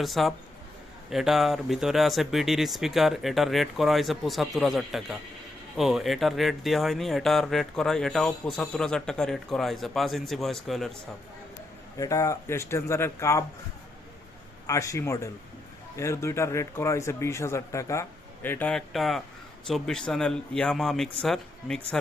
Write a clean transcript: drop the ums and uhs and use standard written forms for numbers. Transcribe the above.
Sub. এটার ভিতরে আছে বিডির স্পিকার। এটার রেট করা হয়েছে 75,000 টাকা। ও, এটার রেট দেওয়া হয়নি। এটার রেট করা, এটাও 75,000 টাকা রেট করা হয়েছে। 5 ইঞ্চি ভয়েস কয়েলের সাব। এটা স্ট্রেঞ্জারের কাব 80 মডেল। এর দুইটার রেট করা হয়েছে 20,000 টাকা। এটা একটা 24 channel Yamaha mixer.